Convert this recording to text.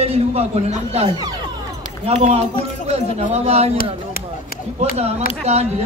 Kuba khona namhlanje. Ngiyabonga kakhulu nikwenze nakwabanye. Ibhoza ngamaskandi.